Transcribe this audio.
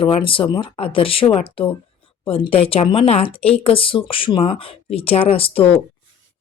सर्वांसमोर आदर्श वाटतो, पण त्याच्या मनात एक सूक्ष्म विचार असतो.